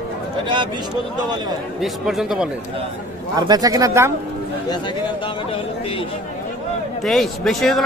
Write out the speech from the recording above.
এটা 20 পর্যন্ত বলে ভাই। 20 পর্যন্ত বলে। আর বেচা কেনার দাম? বেচা কেনার দাম এটা হলো 23। 23 বেশি হয়ে গেল।